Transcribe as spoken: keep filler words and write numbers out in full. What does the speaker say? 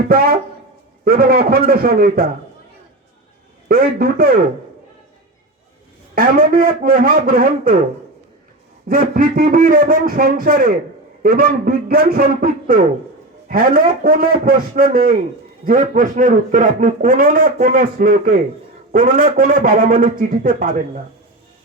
গীতা এবং অখণ্ড সংহিতা, এই দুটো এমনই এক মহাগ্রন্থ যে পৃথিবীর এবং সংসারের এবং বিজ্ঞান সম্পৃক্ত হেন কোনো প্রশ্ন নেই যে প্রশ্নের উত্তর আপনি কোনো না কোনো শ্লোকে, কোনো না কোনো বাবামণির চিঠিতে পাবেন না।